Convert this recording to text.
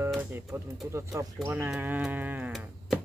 Chỉ có chúng tôi sắp bùa nè.